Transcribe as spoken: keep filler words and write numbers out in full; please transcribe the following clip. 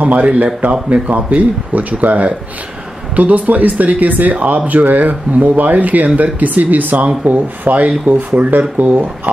हमारे लैपटॉप में कॉपी हो चुका है। तो दोस्तों इस तरीके से आप जो है मोबाइल के अंदर किसी भी सॉन्ग को, फाइल को, फोल्डर को।